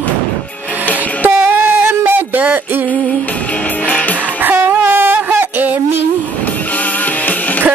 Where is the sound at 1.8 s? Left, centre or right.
Right.